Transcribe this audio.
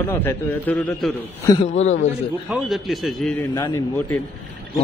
ન થાય તો અધૂરું અધૂરું. બરોબર છે. ગુફાઓ જ એટલી છે, ઝીણી નાની મોટી.